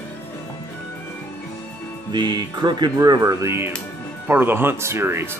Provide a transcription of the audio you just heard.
The Crooked River, the part of the Hunt series.